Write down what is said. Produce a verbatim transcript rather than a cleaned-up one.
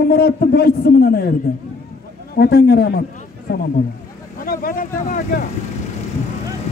Muratni boychisi bilan ayirdi. Otangga rahmat, Samon polvon. Mana badal aka.